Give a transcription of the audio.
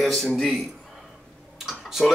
Yes, indeed. So.